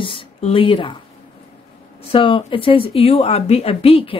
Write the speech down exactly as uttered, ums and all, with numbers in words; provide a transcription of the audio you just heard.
Leader. So it says you are be a beacon.